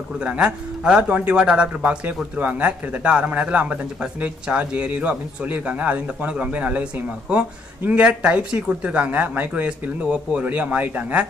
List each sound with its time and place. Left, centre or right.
0.2 s speech: centre